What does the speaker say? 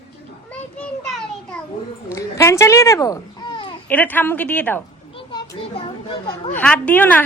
Fan চালিয়ে দেবো? এটা ঠাম্মুকে দিয়ে দাও। হাত দিও না।